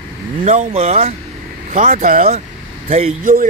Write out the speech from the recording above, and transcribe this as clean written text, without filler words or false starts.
Nôn mửa, khó thở thì vui.